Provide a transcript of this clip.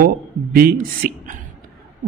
OBC.